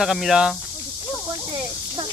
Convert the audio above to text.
갑니다. 첫 번째.